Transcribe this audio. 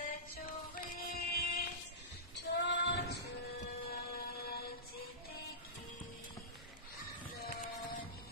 Let your wings torture.